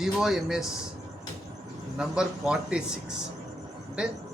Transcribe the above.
GOMS number 46 అంటే.